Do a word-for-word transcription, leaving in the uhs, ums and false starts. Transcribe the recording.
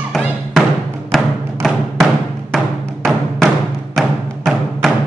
(no speech)